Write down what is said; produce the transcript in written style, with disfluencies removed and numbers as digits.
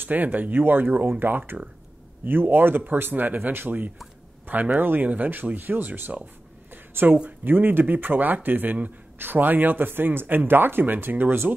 That you are your own doctor. You are the person that eventually, primarily and eventually heals yourself. So you need to be proactive in trying out the things and documenting the results.